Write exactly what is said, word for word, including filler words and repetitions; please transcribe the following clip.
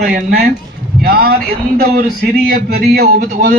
என்ன? யார் எந்த ஒரு சிறிய பெரிய உப-